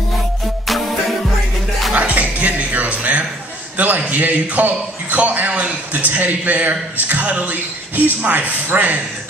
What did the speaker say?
I can't get any girls, man. They're like, yeah, you call Alan the teddy bear. He's cuddly. He's my friend.